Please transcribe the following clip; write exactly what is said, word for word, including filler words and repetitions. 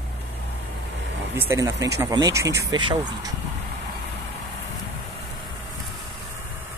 A vista ali na frente novamente, a gente fechar o vídeo.